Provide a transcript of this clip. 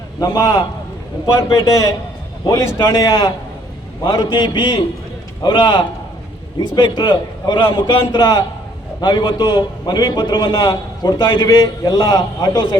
ನಮ್ಮ ಉಪ್ಪಾರಪೇಟೆ ಪೊಲೀಸ್ ಠಾಣೆಯ ಮಾರುತಿ ಬಿ ಅವರ ಇನ್ಸ್ಪೆಕ್ಟರ್ ಅವರ ಮುಖಾಂತರ ನಾವಿವತ್ತು ಮನವಿ ಪತ್ರವನ್ನು ಕೊಡ್ತಾ ಇದ್ದೀವಿ. ಎಲ್ಲ ಆಟೋ.